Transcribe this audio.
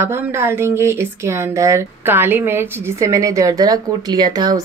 अब हम डाल देंगे इसके अंदर काली मिर्च, जिसे मैंने दरदरा कूट लिया था।